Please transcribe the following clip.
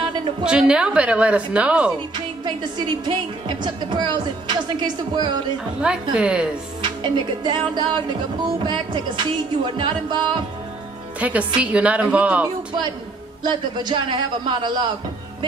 Janelle better let us know. Paint the city pink and tuck the pearls in, just in case the world is. I like this. And nigga down dog, nigga move back, take a seat, you are not involved. Take a seat, you're not involved. Hit the mute button, let the vagina have a monologue.